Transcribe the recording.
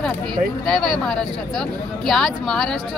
राहते. दुर्दैव आहे महाराष्ट्राचं की आज महाराष्ट्र.